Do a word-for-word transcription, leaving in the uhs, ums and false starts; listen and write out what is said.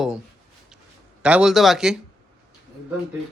काय बोलतो बाकी? एकदम ठीक.